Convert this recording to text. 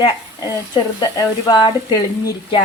ചെറുത് ഒരുപാട് തെളിഞ്ഞിരിക്കുക.